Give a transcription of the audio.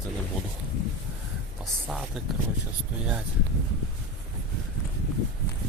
Не буду. Пасати, короче, стоять.